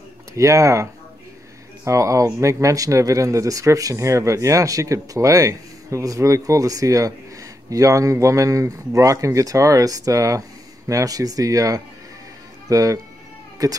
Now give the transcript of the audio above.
Yeah, I'll make mention of it in the description here, but yeah, she could play. It was really cool to see a young woman rocking guitarist. Now she's the guitar.